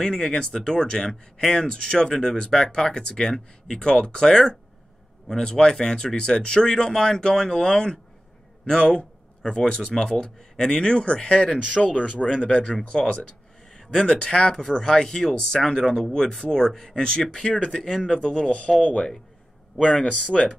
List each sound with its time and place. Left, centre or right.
0.0 s speech: centre
20.1 s speech: left